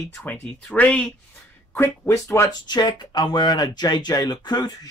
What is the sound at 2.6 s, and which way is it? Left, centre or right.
Speech, left.